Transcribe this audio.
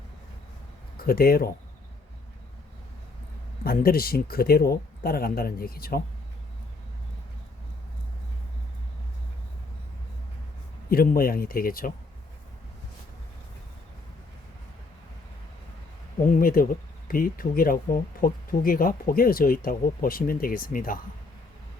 그대로 만들어진 그대로 따라간다는 얘기죠. 이런 모양이 되겠죠. 옥매듭이 두 개가 포개어져 있다고 보시면 되겠습니다.